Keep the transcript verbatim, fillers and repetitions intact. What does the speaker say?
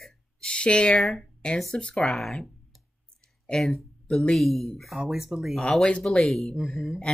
Share, and subscribe. And believe. Always believe. Always believe. Mm-hmm.